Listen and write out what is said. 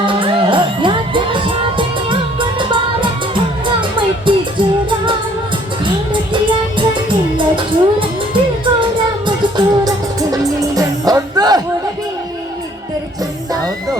ಯಾತನ ಶಾಪೆ ಯಾಕನ ಬಾರ ಹಂಗ ಮೈತಿ ಜೋರ ಕಾಡತಿಯ ಕಣ್ಣಿಲ್ಲ ಚೂರ ತಿಳ್ಕೋರ ಮುಜುಕೋರ ಕಣ್ಣಿಲ್ಲ. ಹೌದು. ಒಡವೆ ಇದ್ದರೆ ಚಂದ. ಹೌದು.